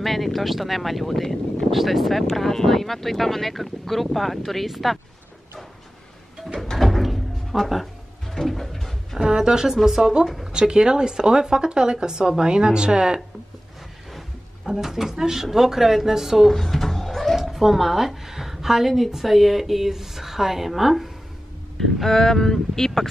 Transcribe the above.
Meni to što nema ljudi, što je sve prazno, ima tu i tamo neka grupa turista. Opa. Došli smo u sobu, čekirali se. Ovo je fakat velika soba, inače... A da stisneš, dvokrevetne su full male. Haljenica je iz H&M-a. Ipak